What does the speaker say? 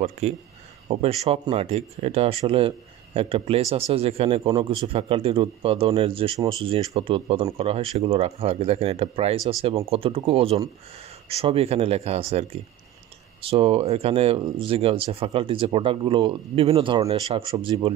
আর কি। Open shop না ঠিক, এটা আসলে একটা প্লেস আছে যেখানে কোনো কিছু ফ্যাকাল্টির উৎপাদনের যে সমস্ত জিনিসপত্র উৎপাদন করা হয় সেগুলো রাখা হয় আর কি। দেখেন এটা প্রাইস আছে এবং কতটুকু ওজন সবই এখানে লেখা আছে আর কি। সো এখানে যে ফ্যাকাল্টির যে প্রোডাক্টগুলো বিভিন্ন ধরনের শাকসবজি বলি।